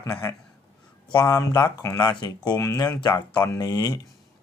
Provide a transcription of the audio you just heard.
นะฮะ ความรักของราศีกุมเนื่องจากตอนนี้